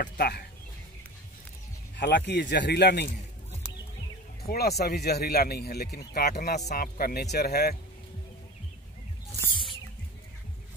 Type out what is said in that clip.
काटता है। हालांकि ये जहरीला नहीं है, थोड़ा सा भी जहरीला नहीं है, लेकिन काटना सांप का नेचर है।